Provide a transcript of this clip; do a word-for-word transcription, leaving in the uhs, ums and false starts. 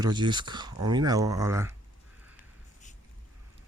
Grodzisk ominęło, ale.